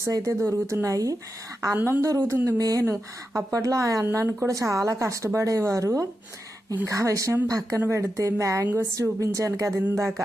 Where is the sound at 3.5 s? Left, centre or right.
Right.